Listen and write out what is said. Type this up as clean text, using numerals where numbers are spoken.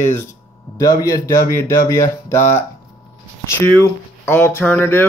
Is www.chewalternative.